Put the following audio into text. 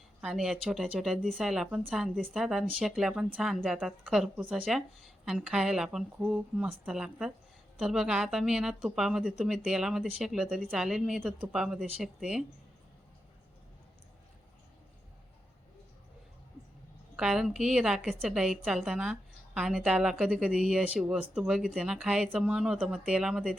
आणि या छोट्या छोट्या दिसायला पण छान दिसतात आणि शेकल्या पण छान जातात खरपूस अशा, आणि खायला पण खूप मस्त लागतात. तर बघा आता मी आहे ना तुपामध्ये, तुम्ही तेलामध्ये शेकलं तरी चालेल, मी इथं तुपामध्ये शेकते, कारण की राकेशचं डाईट चालताना आणि त्याला कधी कधी ही अशी वस्तू बघितली ना खायचं मन होतं, मग तेलामध्ये.